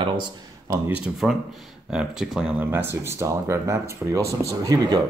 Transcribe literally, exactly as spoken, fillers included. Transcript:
Battles on the Eastern Front, uh, particularly on the massive Stalingrad map. It's pretty awesome. So here we go.